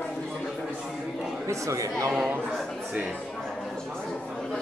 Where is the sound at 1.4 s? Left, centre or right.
Right.